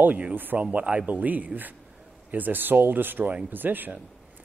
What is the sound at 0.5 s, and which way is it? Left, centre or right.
Speech, right.